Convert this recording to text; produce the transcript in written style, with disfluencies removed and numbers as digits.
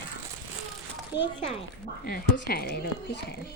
พี่ใส่ อ่ะพี่ฉายเลยลูกพี่ฉายเลย